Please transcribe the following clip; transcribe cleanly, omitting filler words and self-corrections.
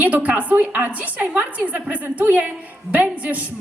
Nie dokazuj, a dzisiaj Marcin zaprezentuje Będziesz.